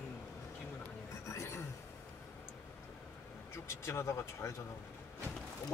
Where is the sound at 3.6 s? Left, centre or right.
Left.